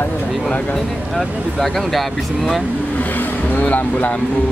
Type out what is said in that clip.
Di belakang ini alatnya di belakang udah habis semua. Tuh lampu-lampu.